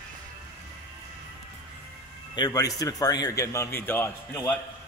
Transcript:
Hey everybody, Steve McFarland here again, Mountain View Dodge. You know what?